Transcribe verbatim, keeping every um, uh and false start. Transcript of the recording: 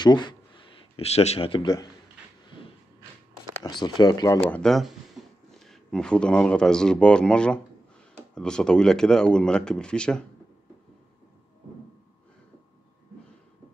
شوف الشاشة هتبدأ يحصل فيها اقلاع لوحدها. المفروض أنا اضغط على زر power مرة، دوسة طويلة كده أول ما اركب الفيشة.